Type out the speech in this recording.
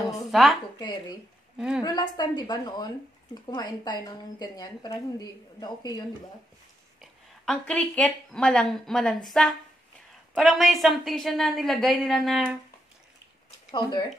Hindi ko carry. Pero last time, di ba, noon, kumain tayo ng ganyan, parang hindi, na okay yun, di ba? Ang cricket, malansa. Parang may something siya na nilagay nila na powder?